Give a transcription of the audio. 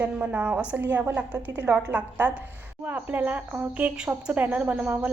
जन्मनाव असं लिहावं लागतं, तिथे डॉट लागतात. व आपल्याला केक शॉपचं बॅनर बनवावं.